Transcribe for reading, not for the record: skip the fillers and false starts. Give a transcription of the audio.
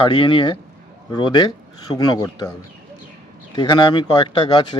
ছাড়িয়ে নিয়ে রোদে শুকনো করতে হবে। তো এখানে আমি কয়েকটা গাছ।